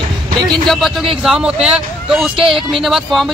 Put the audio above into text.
लेकिन जब बच्चों के एग्जाम होते हैं तो उसके एक महीने बाद फॉर्म।